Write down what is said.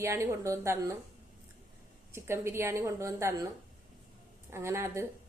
ബിരിയാണി കൊണ്ടുവന്ന് തന്ന്, ചിക്കൻ ബിരിയാണി കൊണ്ടുവന്ന് തന്ന്. അങ്ങനെ അത്.